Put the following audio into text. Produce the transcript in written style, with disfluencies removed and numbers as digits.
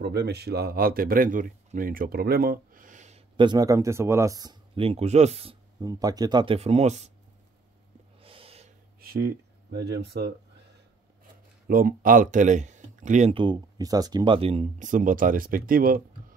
Probleme și la alte branduri, nu e nicio problemă. Sper să-mi aminte să vă las link-ul jos, împachetate frumos. Și mergem să luăm altele. Clientul i s-a schimbat din sâmbăta respectivă.